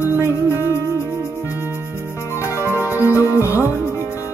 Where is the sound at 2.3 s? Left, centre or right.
Left.